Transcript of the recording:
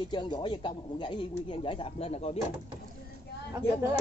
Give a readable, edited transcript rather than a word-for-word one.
Trơn vỏ dây công, gãy gì nguyên giỏi sạp lên là coi biết. Ông.